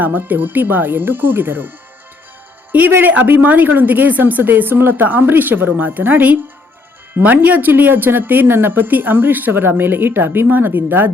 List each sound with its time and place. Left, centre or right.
0.0 s speech: right
3.0 s speech: right